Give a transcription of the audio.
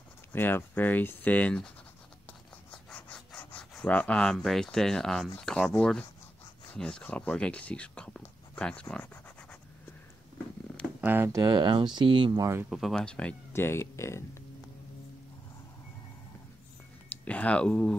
We have very thin cardboard. Yes, cardboard. I can see a couple cracks mark. And I don't see mark, but that's my dig in. Yeah, ooh.